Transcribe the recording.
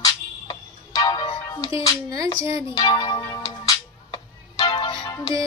दिल न जानिया। दिल।